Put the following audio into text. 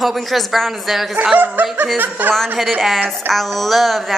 Hoping Chris Brown is there because I will rape his blonde-headed ass. I love that.